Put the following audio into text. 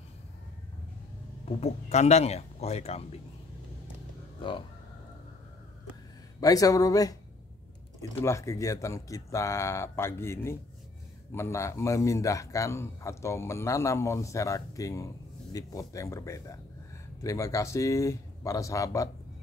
Pupuk kandang ya, kohai kambing. Tuh. Baik sahabat Babe, itulah kegiatan kita pagi ini, memindahkan atau menanam Monstera King di pot yang berbeda. Terima kasih para sahabat.